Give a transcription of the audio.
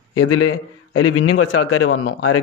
ഏതിൽ? അതിൽ പിന്നെയും കുറച്ച് ആൾക്കാർ വന്നു. ആരൊക്കെ?